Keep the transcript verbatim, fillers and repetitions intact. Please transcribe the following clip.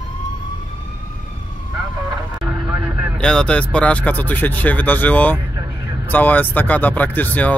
Nie no, to jest porażka, co tu się dzisiaj wydarzyło. Cała estakada praktycznie.